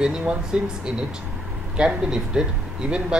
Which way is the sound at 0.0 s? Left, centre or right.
Right.